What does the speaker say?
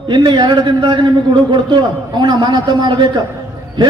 ಇನ್ನು 2 ದಿನದಾಗ ನಿಮಗೆ ಗುಡು ಕೊಡ್ತು, ಅವನ ಅಮಾನತ ಮಾಡ್ಬೇಕ.